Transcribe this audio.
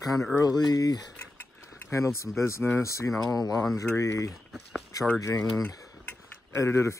Kind of early, handled some business, you know, laundry, charging, edited a